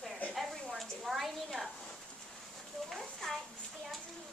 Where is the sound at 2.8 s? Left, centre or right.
Centre.